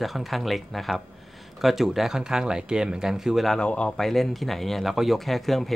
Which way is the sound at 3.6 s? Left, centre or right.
Left.